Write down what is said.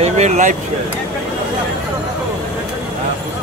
Live.